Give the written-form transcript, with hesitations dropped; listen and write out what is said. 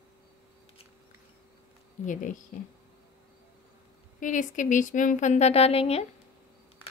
ये देखिए, फिर इसके बीच में हम फंदा डालेंगे।